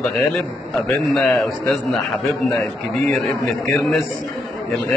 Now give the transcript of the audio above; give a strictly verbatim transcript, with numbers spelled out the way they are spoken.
غالب قابلنا استاذنا حبيبنا الكبير ابن دكرنس. الغالي.